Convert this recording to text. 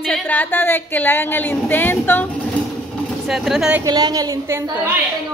Se trata de que le hagan el intento. Se trata de que le hagan el intento.